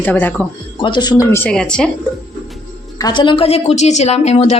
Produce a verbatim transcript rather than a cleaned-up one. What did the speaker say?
তবে দেখো কত সুন্দর মিশে গেছে। কাঁচা লঙ্কা যে কুচিয়েছিলাম এর মধ্যে।